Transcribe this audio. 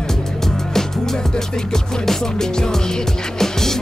Who left their fingerprints on the gun?